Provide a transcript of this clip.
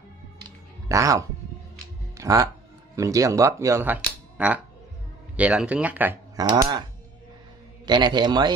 Đã không? Đó, mình chỉ cần bóp vô thôi. Đó, vậy là anh cứng ngắc rồi. Đó. Cây này thì em mới.